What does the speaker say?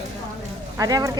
అదెవరికి?